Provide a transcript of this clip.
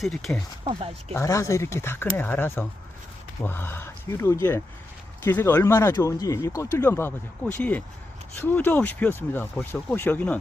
이렇게 맛있겠다. 알아서 이렇게 다 크네, 알아서. 와, 그리고 이제 기세가 얼마나 좋은지 이 꽃들 좀 봐보세요. 꽃이 수도 없이 피었습니다. 벌써 꽃이 여기는.